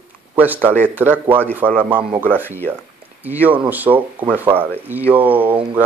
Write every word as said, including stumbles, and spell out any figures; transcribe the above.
Questa lettera qua di fare la mammografia. Io non so come fare, io ho un